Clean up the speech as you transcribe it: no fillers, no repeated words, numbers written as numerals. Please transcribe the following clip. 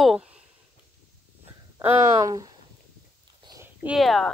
Cool. Yeah.